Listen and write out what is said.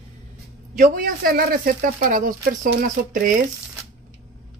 Yo voy a hacer la receta para dos personas o tres.